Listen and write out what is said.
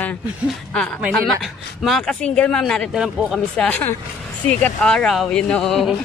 Maynila. Mga ka-single ma'am, narito lang po kami sa Sikat Araw, you know.